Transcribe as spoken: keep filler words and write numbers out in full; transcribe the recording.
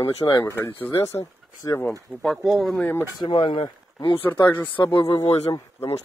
Начинаем выходить из леса. Все вон упакованные максимально. Мусор также с собой вывозим, потому что